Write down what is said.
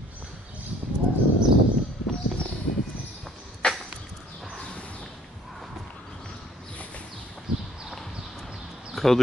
Kadı.